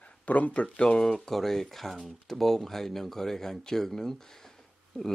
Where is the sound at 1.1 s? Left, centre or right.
Centre.